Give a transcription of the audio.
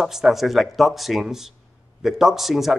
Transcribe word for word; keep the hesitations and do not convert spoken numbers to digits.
Substances like toxins, the toxins are